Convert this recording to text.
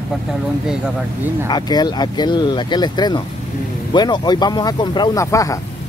Pantalón de gabardina. Aquel estreno. Sí. Bueno, hoy vamos a comprar una faja.